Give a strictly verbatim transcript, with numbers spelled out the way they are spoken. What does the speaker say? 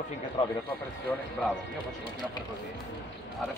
Finché trovi la tua pressione, bravo, io faccio continuare a fare così. Adesso.